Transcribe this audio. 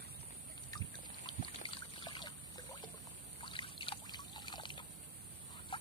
(no speech)